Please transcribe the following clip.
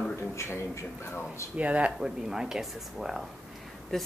And change in pounds. Yeah, that would be my guess as well. This